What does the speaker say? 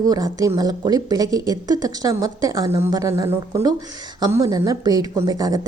ರಾತ್ರಿ ಮಲ್ಕೊಳ್ಳಿ. ಬೆಳಗ್ಗೆ ಎದ್ದ ತಕ್ಷಣ ಮತ್ತೆ ಆ ನಂಬರನ್ನು ನೋಡಿಕೊಂಡು ಅಮ್ಮನನ್ನು ಬೇಡ್ಕೊಬೇಕಾಗತ್ತೆ.